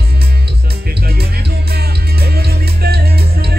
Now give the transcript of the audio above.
Cosas que cayó mi boca, pero no mi pensamiento.